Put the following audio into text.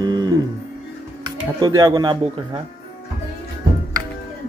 Já tô de água na boca já.